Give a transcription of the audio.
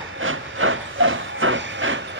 (no speech)